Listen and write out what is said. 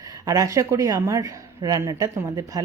আর আশা করি আমার রান্নাটা তোমাদের ভালো।